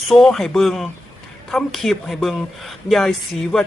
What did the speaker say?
โชว์ให้เบิง ทำคลิปให้เบิงยายศรีว่า